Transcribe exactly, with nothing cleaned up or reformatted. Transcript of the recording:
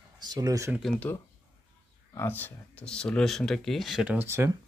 Solution কিন্তু আছে। তো সলিউশনটা কি? সেটা হচ্ছে।